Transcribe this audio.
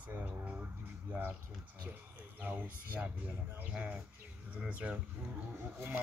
Sɛ wodi biribiara to nkyɛn na wosua adeɛ no. Nti no sɛ woma.